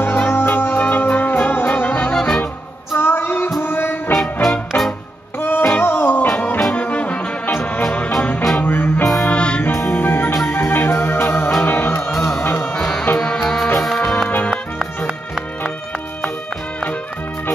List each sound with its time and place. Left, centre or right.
0.0 s music: left
2.1 s music: centre
2.9 s music: left
4.2 s music: centre
5.4 s music: left
9.2 s music: centre
9.7 s music: left
13.2 s music: centre